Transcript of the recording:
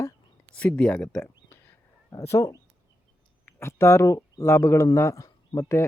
ಸಿದ್ಧಿಯಾಗುತ್ತೆ. So ಹತ್ತಾರು ಲಾಭಗಳನ್ನು ಮತ್ತು.